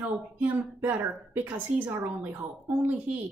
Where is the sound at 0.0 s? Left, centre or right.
Right.